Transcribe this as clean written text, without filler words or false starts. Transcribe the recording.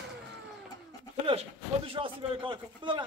بلش، خودش راستی بری کار کن. بده.